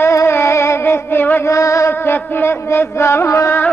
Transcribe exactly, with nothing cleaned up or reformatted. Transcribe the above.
Desti veda ketme zalma.